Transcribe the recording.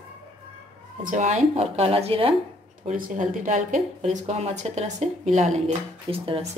अजवाइन और काला जीरा, थोड़ी सी हल्दी डाल के और इसको हम अच्छे तरह से मिला लेंगे इस तरह से।